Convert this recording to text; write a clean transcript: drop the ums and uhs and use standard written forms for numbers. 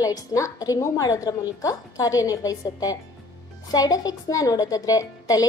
ನ ರಿಮೂವ್ ಮಾಡೋದ್ರ ಮೂಲಕ ಕಾರ್ಯನಿರ್ವಹಿಸುತ್ತೆ. ಸೈಡ್ ಎಫೆಕ್ಟ್ಸ್ನ ನೋಡೋದಾದ್ರೆ ತಲೆ.